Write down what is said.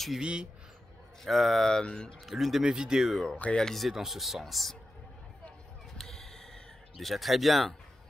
Suivi l'une de mes vidéos réalisées dans ce sens. Déjà très bien.